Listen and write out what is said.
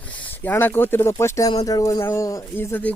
ಯಾಣಕ್ಕೆ ಹೋಗ್ತಿರೋದು first time ಅಂತ ಹೇಳ್ಬೋದು ನಾವು ಈ ಸತಿ.